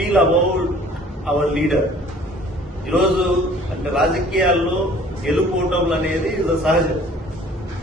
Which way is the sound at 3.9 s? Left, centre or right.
Centre.